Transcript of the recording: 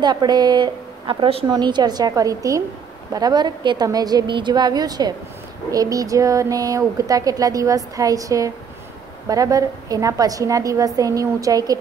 આપણે આ પ્રશ્નોની ચર્ચા કરી હતી, બરાબર? કે તમે જે બીજ વાવ્યું છે એ બીજને ઉગતા કેટલા દિવસ થાય છે, બરાબર? એના પછીના દિવસે એની ઊંચાઈ.